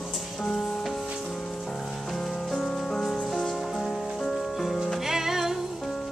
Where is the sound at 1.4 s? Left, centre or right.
Centre.